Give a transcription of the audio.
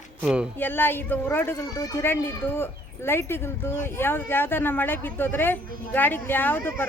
ಎಲ್ಲ ಇದು ರೋಡ್ಗಳದ್ದು, ಚರಂಡಿದ್ದು, ಲೈಟ್ಗಳದ್ದು, ಯಾವ್ದನ್ನ ಮಳೆ ಬಿದ್ದೋದ್ರೆ ಗಾಡಿಗಳು ಯಾವುದು.